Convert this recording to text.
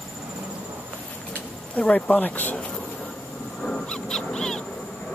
That right, Bunnix?